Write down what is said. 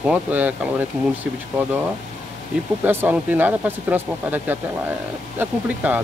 Quanto é calorento no município de Codó, e para o pessoal não tem nada para se transportar daqui até lá, é complicado.